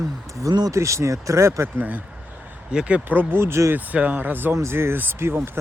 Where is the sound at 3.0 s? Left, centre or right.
Right.